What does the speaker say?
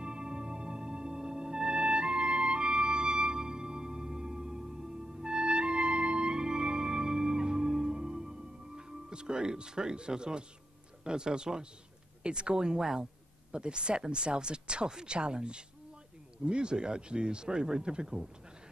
It's great, it's great. Sounds nice. That sounds nice. It's going well, but they've set themselves a tough challenge. The music actually is very, very difficult.